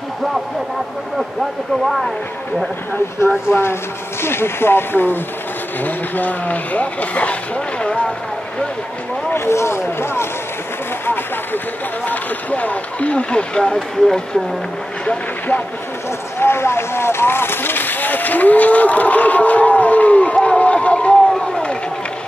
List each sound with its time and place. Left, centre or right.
1.9 s speech: centre
3.4 s speech: left
5.8 s speech: left
9.3 s speech: left
12.1 s speech: left; by 14.4 s centre
16.3 s vehicle: left
21.3 s a sound: centre